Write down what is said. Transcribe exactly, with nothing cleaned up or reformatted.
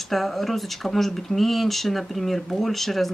Что розочка может быть меньше, например, больше размера.